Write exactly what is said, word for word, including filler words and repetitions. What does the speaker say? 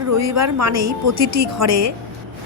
রবিবার মানেই প্রতিটি ঘরে।